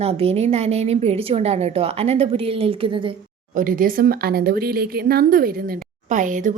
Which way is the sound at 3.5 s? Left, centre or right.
Right.